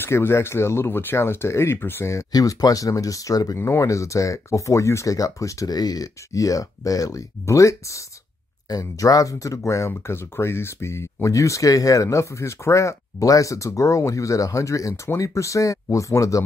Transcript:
Yusuke was actually a little of a challenge to 80%. He was punching him and just straight up ignoring his attack before Yusuke got pushed to the edge. Yeah, badly. Blitzed and drives him to the ground because of crazy speed. When Yusuke had enough of his crap, blasted Toguro when he was at 120% with one of the